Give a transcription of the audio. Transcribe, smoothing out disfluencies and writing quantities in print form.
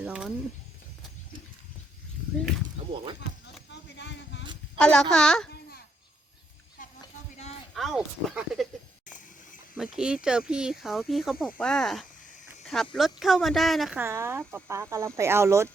ร้อน เอาหมวกไหม อ๋อเหรอคะ เอ้า เมื่อกี้เจอพี่เขาพี่เขาบอกว่า ขับรถเข้ามาได้นะคะป๊าป๊ากำลังไปเอารถ